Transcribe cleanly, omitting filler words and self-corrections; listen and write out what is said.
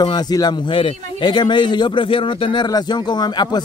Son así las mujeres. Es que me dice, yo prefiero no tener relación con... Ah, pues.